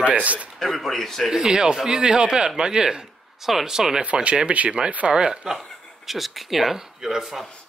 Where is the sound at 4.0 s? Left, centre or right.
Right; by 5.6 s centre.